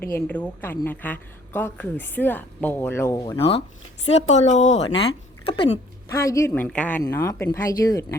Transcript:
เรียนรู้กันนะคะ ก็คือเสื้อโปโลเนาะเสื้อโปโลนะก็เป็นผ้ายืดเหมือนกันเนาะเป็นผ้ายืดนะ